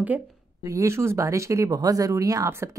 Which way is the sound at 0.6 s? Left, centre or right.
Right.